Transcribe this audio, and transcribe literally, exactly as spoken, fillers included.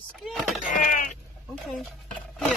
Sker, eller? Okay. Det.